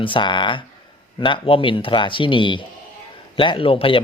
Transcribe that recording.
รษา นวมินทราชินี และโรงพยา